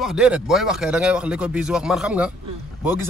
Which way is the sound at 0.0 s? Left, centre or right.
Centre.